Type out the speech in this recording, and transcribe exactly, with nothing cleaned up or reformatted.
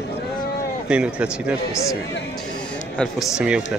اثنين وثلاثين ألف وستمية، ألف وستمية وثلاثة.